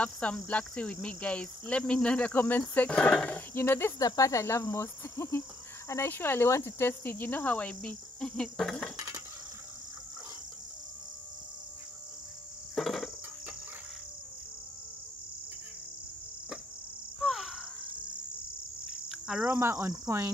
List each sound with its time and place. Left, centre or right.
0.0 s cricket: left
3.3 s speech: left
4.3 s insect: left
6.0 s speech: left
6.5 s cricket: left
8.2 s cricket: centre
12.7 s cricket: centre
17.2 s cricket: centre
19.0 s insect: centre
19.6 s cricket: right